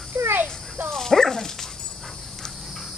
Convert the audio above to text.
Great dog.